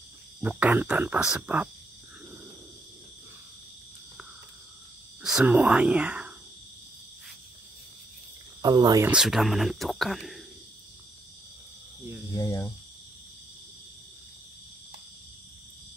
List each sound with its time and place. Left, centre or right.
0.4 s speech: centre
5.2 s speech: centre
8.6 s speech: centre
9.1 s speech: centre
12.4 s speech: centre